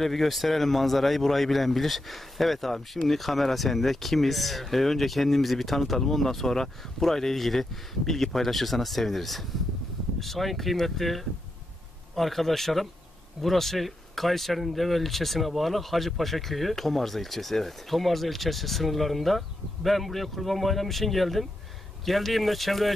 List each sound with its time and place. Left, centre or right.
0.0 s speech: centre